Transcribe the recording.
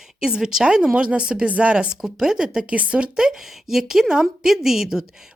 І, звичайно, можна собі зараз купити такі сорти, які нам підійдуть.